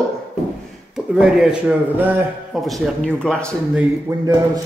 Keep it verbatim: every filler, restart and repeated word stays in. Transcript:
Put the radiator over there. Obviously had new glass in the windows.